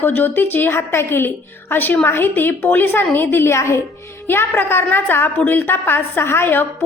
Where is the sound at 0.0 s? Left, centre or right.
Left.